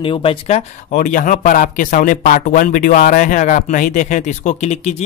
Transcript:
New batch का, और यहाँ पर आपके सामने पार्ट 1 वीडियो आ रहे हैं। अगर आप नहीं देखें तो इसको क्लिक कीजिए।